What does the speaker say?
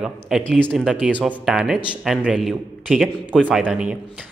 At least in the case of tanh and ReLU, ठीक है, कोई फ़ायदा नहीं है।